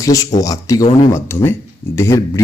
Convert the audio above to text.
ও আত্মীকরণের মাধ্যমে দেহের।